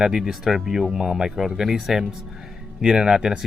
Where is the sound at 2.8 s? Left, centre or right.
Centre.